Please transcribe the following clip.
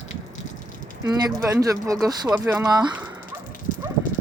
Niech będzie błogosławiona.